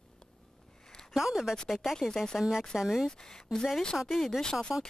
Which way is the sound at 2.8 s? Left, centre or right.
Centre.